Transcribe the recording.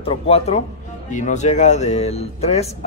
4 y nos llega del 3